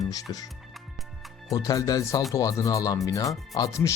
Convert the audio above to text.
Hotel del Salto adını alan bina 60